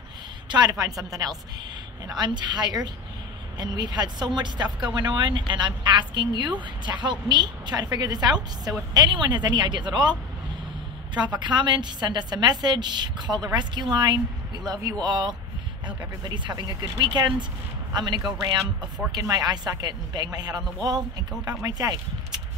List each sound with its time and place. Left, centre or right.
0.5 s a woman's voice: right
2.0 s a man's voice: right
8.9 s speech: right
11.3 s a man's voice: right
14.7 s a man's voice: right
19.1 s a man's voice: right